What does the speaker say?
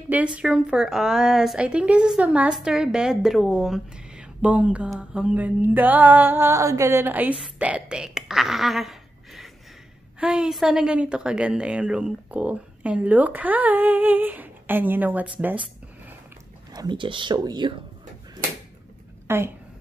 This room for us. I think this is the master bedroom. Bongga. Ang ganda. Ang ganda ng aesthetic. Ah! Ay, sana ganito kaganda yung room ko. And look, hi! And you know what's best? Let me just show you. Ay.